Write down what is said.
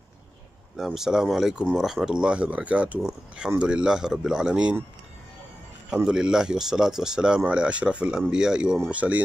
Naam, assalamu alaikum warahmatullahi wabarakatuh. Alhamdulillahi rabbil alamin. Alhamdulillah wassalatu wassalamu ala ashrafil anbiya'i wa mursalin.